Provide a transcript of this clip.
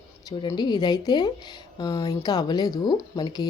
చూడండి, ఇదైతే ఇంకా అవ్వలేదు మనకి.